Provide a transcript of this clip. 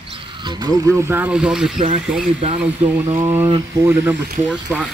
So no real battles on the track, only battles going on for the number 4 spot.